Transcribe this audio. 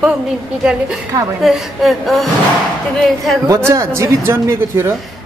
निकाल्यो। बच्चा जीवित जन्मिएको थियो र?